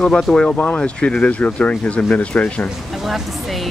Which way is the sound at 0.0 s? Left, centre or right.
Centre.